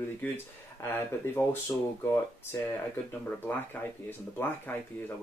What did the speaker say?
Really good. But they've also got a good number of black IPAs, and the black IPAs I